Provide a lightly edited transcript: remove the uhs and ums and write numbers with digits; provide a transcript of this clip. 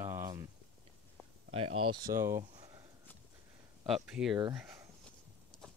I also, up here,